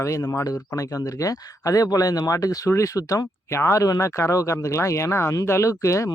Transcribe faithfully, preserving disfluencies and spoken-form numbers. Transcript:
இந்த மாடு விற்பனைக்கு வந்திருக்கு. அதே போல் இந்த மாட்டுக்கு சுழி சுத்தம், யார் வேணால் கறவை கறந்துக்கலாம். ஏன்னா அந்த அளவுக்கு.